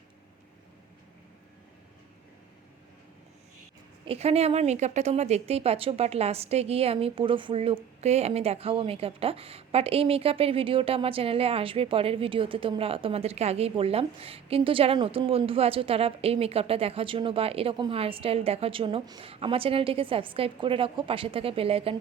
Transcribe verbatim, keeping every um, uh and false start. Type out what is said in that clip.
এখানে আমার মেকআপটা তোমরা দেখতেই পাচ্ছ, বাট লাস্টে গিয়ে আমি পুরো ফুল লুককে আমি দেখাবো মেকআপটা। বাট এই মেকআপের ভিডিওটা আমার চ্যানেলে আসবে পরের ভিডিওতে, তোমরা তোমাদেরকে আগেই বললাম। কিন্তু যারা নতুন বন্ধু আছো তারা এই মেকআপটা দেখার জন্য বা এরকম হেয়ারস্টাইল দেখার জন্য আমার চ্যানেলটিকে সাবস্ক্রাইব করে রাখো, পাশে থাকা বেল আইকন।